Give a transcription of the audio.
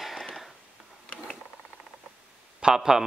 Papa